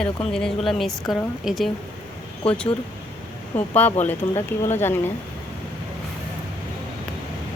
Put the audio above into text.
এরকম জিনিসগুলো মিস করো। এই যে কচুর হোপা বলে, তোমরা কি বলো জানি না।